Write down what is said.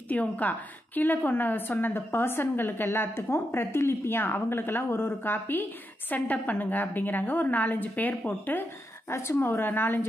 கீழே சொன்ன அந்த பர்சன்களுக்கு எல்லாத்துக்கும் பிரதிலிபியா அவங்களுக்கெல்லாம் ஒரு ஒரு copy send up பண்ணுங்க அப்படிங்கிறாங்க. ஒரு 4-5 பேர் போட்டு சும்மா ஒரு 4-5.